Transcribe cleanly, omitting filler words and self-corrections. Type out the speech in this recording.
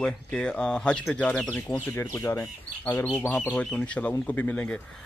हुआ है कि हज पे जा रहे हैं, पता नहीं कौन से डेट को जा रहे हैं। अगर वो वहाँ पर होए तो इंशाल्लाह उनको भी मिलेंगे।